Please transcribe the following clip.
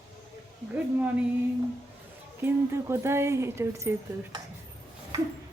Good morning. কিন্তু কোথায় এটা উঠছে, তো উঠছে।